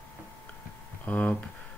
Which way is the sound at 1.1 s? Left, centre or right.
Left.